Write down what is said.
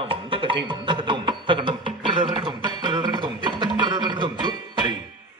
Three.